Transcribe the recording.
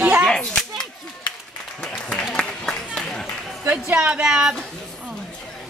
Yes! Thank you. Good job, Ab.